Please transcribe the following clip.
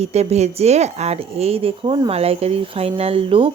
ঘিতে ভেজে। আর এই দেখুন মালাইকারির ফাইনাল লুক।